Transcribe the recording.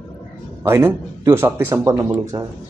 होइन, त्यो शक्ति सम्पन्न मुलुक छ।